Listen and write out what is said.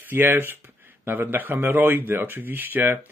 Świerzb, nawet na hemeroidy. Oczywiście